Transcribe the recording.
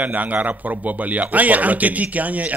N'an ka rapport bɔbaliya o An ye kɔlɔlɔ tɛ nin enquête kɛ, an ye.